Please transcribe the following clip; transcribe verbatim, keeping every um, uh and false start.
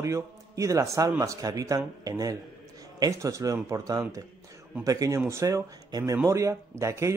Y de las almas que habitan en él. Esto es lo importante. Un pequeño museo en memoria de aquellos.